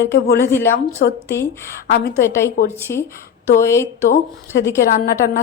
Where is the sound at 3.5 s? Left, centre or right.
Centre.